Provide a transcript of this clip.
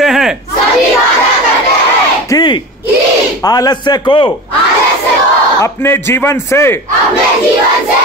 हैं कि आलस्य को अपने जीवन से।